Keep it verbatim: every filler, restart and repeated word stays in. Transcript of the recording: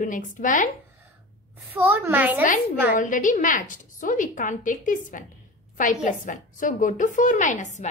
Next one. four minus This one we one. already matched. So we can't take this one. five Yes. plus one. So go to four minus one.